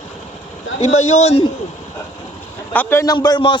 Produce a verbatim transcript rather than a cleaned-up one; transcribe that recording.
Iba yun. After ng Vermosa.